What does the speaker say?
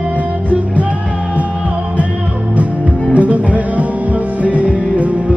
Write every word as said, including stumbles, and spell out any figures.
To go now, 'cause I found myself.